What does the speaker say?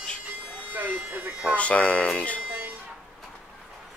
So is it More signs. Thing?